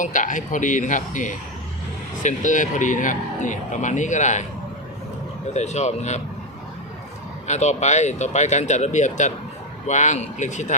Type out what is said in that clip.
ต้องกะให้พอดีนะครับนี่ center ให้พอดีนะครับนี่ประมาณนี้ก็ได้ แล้วแต่ชอบนะครับ ต่อไปการจัดระเบียบจัดวางเหล็กฉีด